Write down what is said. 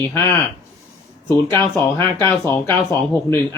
5 0925929261.